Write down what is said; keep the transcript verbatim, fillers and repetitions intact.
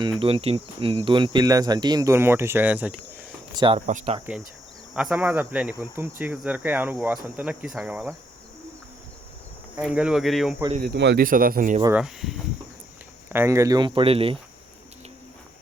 दोन तीन दोन पिल्लांसाठी आणि दोन मोठ्या शेळ्यांसाठी चार पाच टाक्यांच्या, असा माझा प्लॅन आहे. पण तुमचे जर काही अनुभव असेल तर नक्की सांगा मला. अँगल वगैरे येऊन पडेल, तुम्हाला दिसत असेल, हे बघा, अँगल येऊन पडेल.